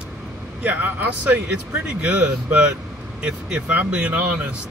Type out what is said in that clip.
Yeah, I'll say it's pretty good, but if I'm being honest,